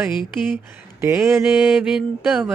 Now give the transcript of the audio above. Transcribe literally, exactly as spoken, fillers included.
పైకి తేలే వింత.